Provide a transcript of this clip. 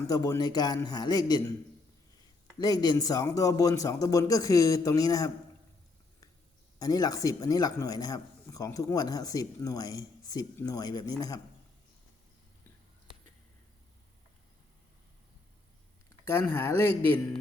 ตัวบนในการหาเลขเด่น เลขเด่น 2 ตัวบน 2 ตัวบนก็คือตรงนี้นะครับ อันนี้หลัก 10 อันนี้หลักหน่วยนะครับ ของทุกงวดนะฮะ10 หน่วย 10 หน่วยแบบนี้นะครับ การหาเลขเด่น